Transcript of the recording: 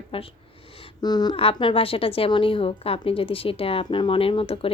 ব্যাপার। আপনার বাসাটা যেমনই হোক, আপনি যদি সেটা আপনার মনের মতো করে।